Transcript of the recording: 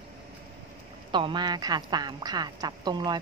ต่อมาค่ะ3ค่ะจับตรงรอย